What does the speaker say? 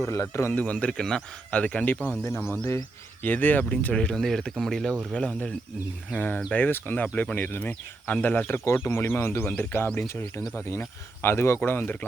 ஒரு லெட்ரு வந்து வந்திருக்குன்னா அது கண்டிப்பாக வந்து நம்ம வந்து எது அப்படின்னு சொல்லிட்டு வந்து எடுத்துக்க முடியல. ஒரு வேளை வந்து டைவர்ஸ்க்கு வந்து அப்ளை பண்ணியிருந்தோமே அந்த லெட்டர் கோர்ட்டு மூலிமா வந்து வந்திருக்கா அப்படின்னு சொல்லிட்டு வந்து பார்த்திங்கன்னா அதுவாக கூட வந்திருக்கலாம்.